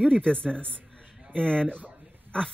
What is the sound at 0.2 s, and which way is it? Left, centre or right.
Speech, left.